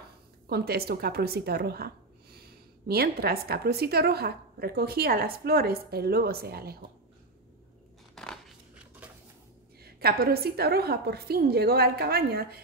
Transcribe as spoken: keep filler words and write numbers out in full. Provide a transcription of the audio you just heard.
Contestó Caperucita Roja. Mientras Caperucita Roja recogía las flores, el lobo se alejó. Caperucita Roja por fin llegó a la cabaña.